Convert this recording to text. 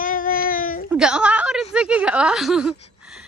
Enggak mau rezeki, enggak mau.